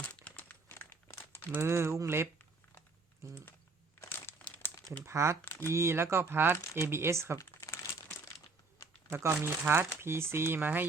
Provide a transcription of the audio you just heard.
มืออุ้งเล็บ นี่ เป็น part E แล้วก็ part ABS ครับ แล้วก็มี part PC มาให้